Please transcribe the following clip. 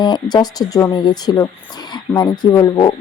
Just জমে গেছিলো, মানে কি বলবো।